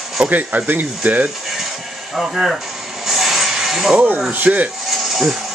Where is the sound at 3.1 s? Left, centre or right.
Centre.